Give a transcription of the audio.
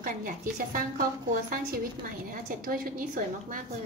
กันอยากที่จะสร้างครอบครัวสร้างชีวิตใหม่นะคะเจ็ดถ้วยชุดนี้สวยมากๆเลย